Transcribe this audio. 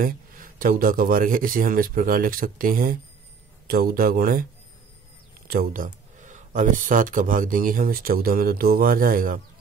14 का वर्ग है, इसे हम इस प्रकार लिख सकते हैं 14 गुणे 14। अब इस 7 का भाग देंगे हम इस 14 में तो 2 बार जाएगा।